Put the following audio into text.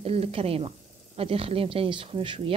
الكريمة. غادي نخليهم ثاني يسخنوا شوية.